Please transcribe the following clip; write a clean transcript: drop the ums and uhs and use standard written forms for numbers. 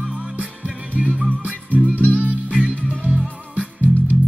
That you've always been looking for.